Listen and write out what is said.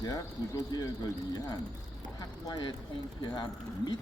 대학 구조개혁을 위한 학과의 통폐합 및.